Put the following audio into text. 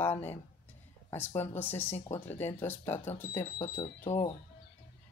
Né? Mas quando você se encontra dentro do hospital tanto tempo quanto eu tô,